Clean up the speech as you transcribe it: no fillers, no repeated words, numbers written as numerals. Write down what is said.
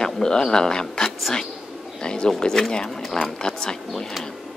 Trọng nữa là làm thật sạch. Đấy, dùng cái giấy nhám này làm thật sạch môi hàm.